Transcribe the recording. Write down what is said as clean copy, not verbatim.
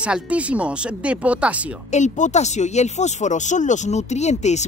Altísimos de potasio. El potasio y el fósforo son los nutrientes